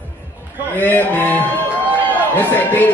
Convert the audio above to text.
Yeah, man. That's that daily.